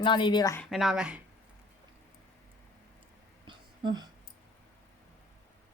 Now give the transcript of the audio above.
นอนดีๆไปไปนอนไป